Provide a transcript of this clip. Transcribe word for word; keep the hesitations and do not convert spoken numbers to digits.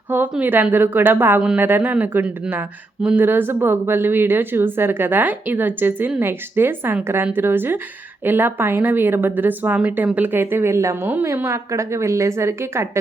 Hope మీరందరూ కూడా బాగున్నారని అనుకుంటున్నా. ముందు రోజు భోగిపల్లి వీడియో చూసారు కదా, ఇది వచ్చేసి నెక్స్ట్ డే సంక్రాంతి రోజు ఇలా పైన వీరభద్రస్వామి టెంపుల్కి అయితే వెళ్ళాము. మేము అక్కడికి వెళ్ళేసరికి కట్ట.